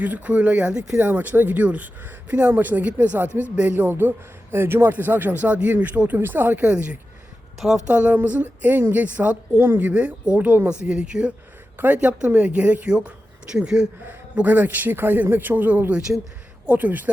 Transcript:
Yüzük Kuyu'na geldik. Final maçına gidiyoruz. Final maçına gitme saatimiz belli oldu. Cumartesi akşam saat 23'te otobüste hareket edecek. Taraftarlarımızın en geç saat 10 gibi orada olması gerekiyor. Kayıt yaptırmaya gerek yok. Çünkü bu kadar kişiyi kaydetmek çok zor olduğu için otobüsler